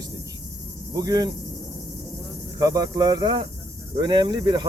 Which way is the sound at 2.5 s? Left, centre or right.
Right.